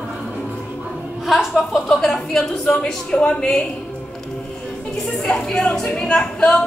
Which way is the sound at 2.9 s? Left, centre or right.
Centre.